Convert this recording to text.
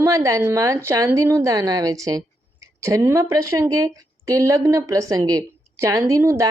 દાનમાં ચાંદીનું દાન આવે છે. જન્મ પ્રસંગે કે લગ્ન પ્રસંગે ચાંદીનું દાન.